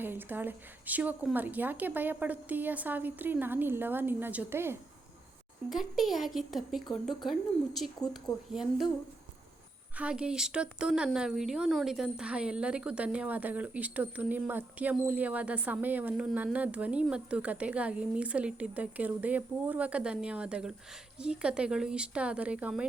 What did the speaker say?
ಹೇಳ್ತಾಳೆ. ಶಿವಕುಮಾರ್, ಯಾಕೆ ಭಯಪಡುತ್ತೀಯ ಸಾವಿತ್ರಿ, ನಾನಿಲ್ಲವ ನಿನ್ನ ಜೊತೆ? ಗಟ್ಟಿಯಾಗಿ ತಪ್ಪಿಕೊಂಡು ಕಣ್ಣು ಮುಚ್ಚಿ ಕೂತ್ಕೋ ಎಂದು. ಹಾಗೆ ಇಷ್ಟೊತ್ತು ನನ್ನ ವಿಡಿಯೋ ನೋಡಿದಂತಹ ಎಲ್ಲರಿಗೂ ಧನ್ಯವಾದಗಳು. ಇಷ್ಟೊತ್ತು ನಿಮ್ಮ ಅತ್ಯಮೂಲ್ಯವಾದ ಸಮಯವನ್ನು ನನ್ನ ಧ್ವನಿ ಮತ್ತು ಕತೆಗಾಗಿ ಮೀಸಲಿಟ್ಟಿದ್ದಕ್ಕೆ ಹೃದಯಪೂರ್ವಕ ಧನ್ಯವಾದಗಳು. ಈ ಕತೆಗಳು ಇಷ್ಟ ಆದರೆ ಕಮೆಂಟ್.